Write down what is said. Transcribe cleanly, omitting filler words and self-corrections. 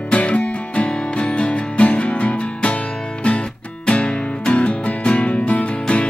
(no speech)